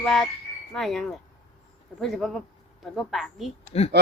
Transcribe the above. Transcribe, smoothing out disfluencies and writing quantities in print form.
ว่ามาหยังแหละแต่เพิ่นสิบ่ปากดิ